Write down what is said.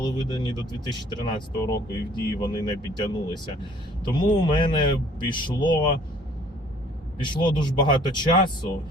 Видані до 2013 року, і в Дії вони не підтягнулися. Тому у мене пішло дуже багато часу.